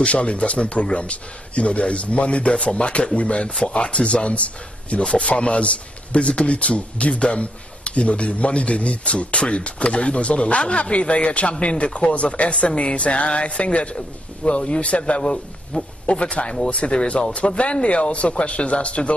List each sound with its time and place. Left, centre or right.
0.0 s speech: left
17.1 s speech: left